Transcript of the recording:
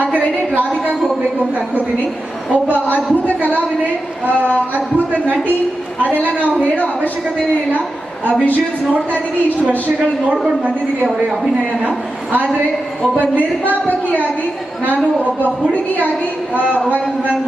ಆ ಕ್ರೆಡಿಟ್ ರಾಧಿಕಾಗೆ ಹೋಗ್ಬೇಕು ಅಂತ ಅನ್ಕೋತೀನಿ. ಒಬ್ಬ ಅದ್ಭುತ ಕಲಾವಿದೆ, ಅದ್ಭುತ ನಟಿ, ಅದೆಲ್ಲ ನಾವು ಹೇಳೋ ಅವಶ್ಯಕತೆನೇ ಇಲ್ಲ. ವಿಜುವಲ್ಸ್ ನೋಡ್ತಾ ಇದೀವಿ, ಇಷ್ಟು ವರ್ಷಗಳು ನೋಡ್ಕೊಂಡು ಬಂದಿದೀವಿ ಅವರ ಅಭಿನಯನ. ಆದ್ರೆ ಒಬ್ಬ ನಿರ್ಮಾಪಕಿಯಾಗಿ, ನಾನು ಒಬ್ಬ ಹುಡುಗಿಯಾಗಿ ಒಂದ್